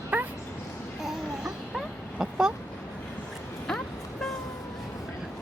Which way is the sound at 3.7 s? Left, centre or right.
Centre.